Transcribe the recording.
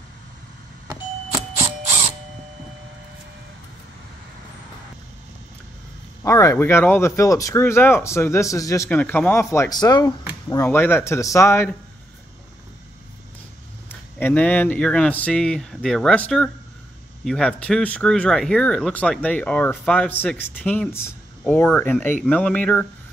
All right, we got all the Phillips screws out, so this is just going to come off like so. We're going to lay that to the side. And then you're going to see the arrestor. You have two screws right here. It looks like they are 5/16 or an 8 millimeter.